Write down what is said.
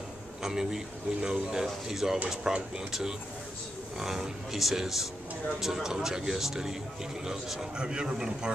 I mean, we know that he's always probable until he says to the coach, I guess, that he can go. So. Have you ever been a part